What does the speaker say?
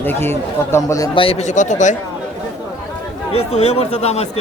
দেখি কত দাম বলে। ভাই, এই পিছে কত কয়? হয়ে পড়ছে দাম আজকে।